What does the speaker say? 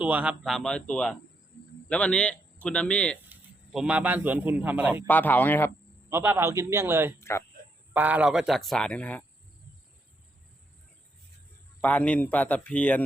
ตัวครับ300ตัว แล้ววันนี้คุณดัมมี่ผมมาบ้านสวนคุณทำอะไร ปลาเผาไงครับ มาป้าเผากินเมี่ยงเลย ครับปลาเราก็จากสาดนี่นะฮะปลานิลปลาตะเพียน